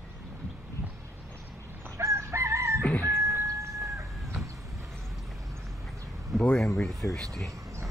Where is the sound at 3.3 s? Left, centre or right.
Right.